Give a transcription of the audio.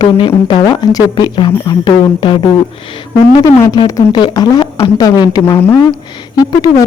ఉంటావా అని చెప్పి రామ్ అంటూ ఉంటాడు. ఉన్నది మాట్లాడుతుంటే అలా అంటావేంటి మామ, ఇప్పటి